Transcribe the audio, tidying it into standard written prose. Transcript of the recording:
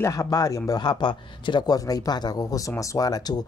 Habari ambayo hapa tutakuwa tunaipata kuhusu masuala tu.